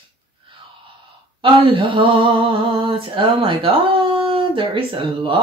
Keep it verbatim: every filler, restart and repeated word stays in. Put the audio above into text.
A lot. Oh my God, there is a lot.